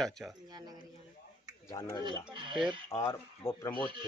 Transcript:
अच्छा। जानगरिया। फिर? और वो प्रमोद थे।